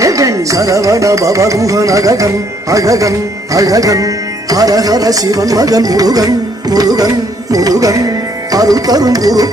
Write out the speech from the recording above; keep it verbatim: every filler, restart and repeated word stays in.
சரவண பவகுகன் அழகன் அழகன் அழகன் ஹரஹர சிவன் மகன் முருகன் முருகன் முருகன் அருள் தரும் குரு.